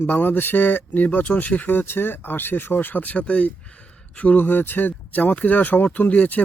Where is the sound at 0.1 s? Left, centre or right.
Left.